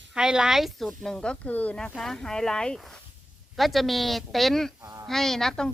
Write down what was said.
ไฮไลท์สุดหนึ่งก็คือนะคะไฮไลท์ ก็จะมีเต็นท์ให้นักท่อง